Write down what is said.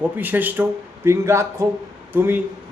কপিশ্রেষ্ঠ পিঙ্গাক্ষ, তুমি।